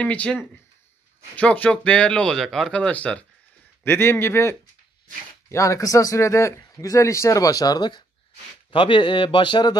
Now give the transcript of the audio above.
Benim için çok çok değerli olacak arkadaşlar. Dediğim gibi yani kısa sürede güzel işler başardık. Tabii başarı da.